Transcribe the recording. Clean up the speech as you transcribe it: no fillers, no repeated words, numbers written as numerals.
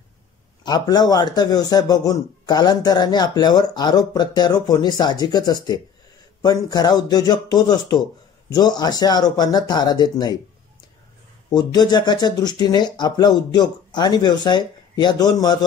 आपला वाढता व्यवसाय बघून कालांतराने आपल्यावर आरोप प्रत्यारोप होणे साहजिकच असते, पण खरा उद्योजक तोच असतो जो अशा आरोपांना थारा देत नाही. उद्योजकाच्या दृष्टीने आपला उद्योग आणि व्यवसाय या दोन महत्त्वाच्या.